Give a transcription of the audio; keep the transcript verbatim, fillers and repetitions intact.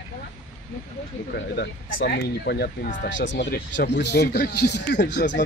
Ну-ка, айда, самые непонятные места. Сейчас смотри, сейчас будет гонка. Сейчас смотри.